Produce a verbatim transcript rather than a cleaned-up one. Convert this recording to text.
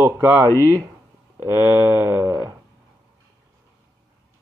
Colocar aí é...